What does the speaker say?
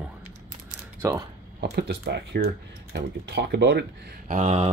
So I'll put this back here and we can talk about it.